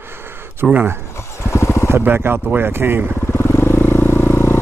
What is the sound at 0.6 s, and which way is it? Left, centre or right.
Speech, centre.